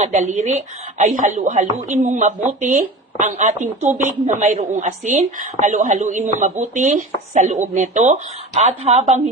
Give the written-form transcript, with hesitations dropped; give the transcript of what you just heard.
Daliri ay halu-haluin mong mabuti ang ating tubig na mayroong asin. Halu-haluin mong mabuti sa loob nito. At habang